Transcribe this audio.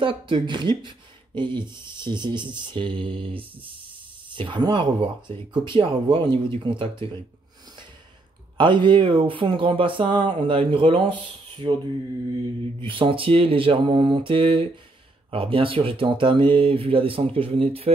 Contact grip, et c'est vraiment à revoir. C'est copie à revoir au niveau du contact grip. Arrivé au fond de Grand Bassin, on a une relance sur du sentier légèrement monté. Alors bien sûr, j'étais entamé vu la descente que je venais de faire.